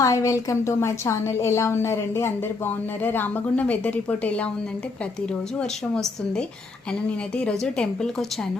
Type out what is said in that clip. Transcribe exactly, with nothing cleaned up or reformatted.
Hi, welcome to my channel. ఎలా ఉన్నారండి? అందరు బాగున్నారా? రామగుండం వెదర్ రిపోర్ట్ ఎలా ఉందంటే ప్రతిరోజు వర్షం వస్తుంది. అండ్ నేనైతే ఈరోజు టెంపుల్కి వచ్చాను.